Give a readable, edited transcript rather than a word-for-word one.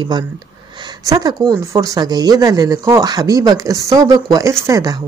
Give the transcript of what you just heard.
ستكون فرصة جيدة للقاء حبيبك السابق وإفساده.